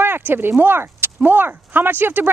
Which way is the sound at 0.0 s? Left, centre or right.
Right.